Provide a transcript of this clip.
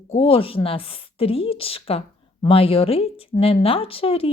Кожна стрічка майорить, неначе.